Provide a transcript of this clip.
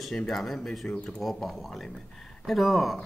ရှင်းပြမယ်မိတ်ဆွေကိုသဘောပေါက်သွားလိမ့်မယ်။အဲ့တော့